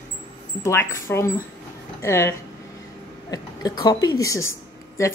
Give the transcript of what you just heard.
Black from a copy. That's